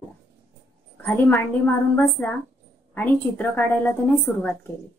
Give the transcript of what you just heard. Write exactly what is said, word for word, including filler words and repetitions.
खाली मांडी मारून बसला आणि चित्र काढायला त्याने सुरुवात केली.